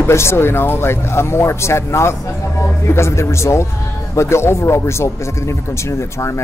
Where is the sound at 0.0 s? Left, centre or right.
Left.